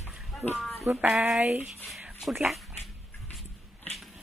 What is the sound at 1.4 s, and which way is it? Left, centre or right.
Speech, right.